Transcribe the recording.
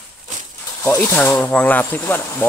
Có ít hàng hoàng lạt thôi các bạn ạ. Bó.